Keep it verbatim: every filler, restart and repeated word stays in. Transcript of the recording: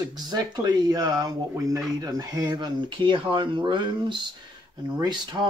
Exactly uh, what we need and have in care home rooms and rest homes.